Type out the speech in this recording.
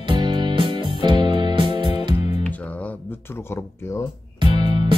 자, mute로 걸어볼게요.